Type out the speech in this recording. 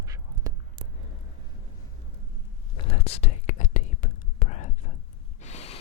Let's take a deep breath.